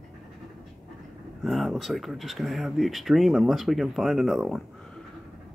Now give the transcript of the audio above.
It looks like we're just going to have the Extreme unless we can find another one.